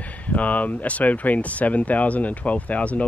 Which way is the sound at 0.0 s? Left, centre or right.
Left.